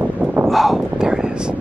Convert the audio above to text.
Oh, there it is.